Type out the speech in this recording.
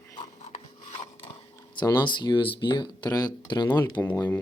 Це у нас USB 3.0, по-моєму.